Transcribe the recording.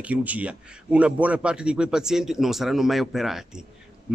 Chirurgia. Una buona parte di quei pazienti non saranno mai operati.